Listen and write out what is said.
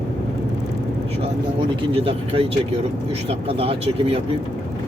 Şu anda 12. dakikayı çekiyorum. 3 dakika daha çekim yapayım.